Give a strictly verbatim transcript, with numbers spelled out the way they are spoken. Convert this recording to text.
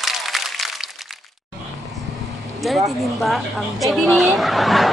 Dahil tinimba ang jowa.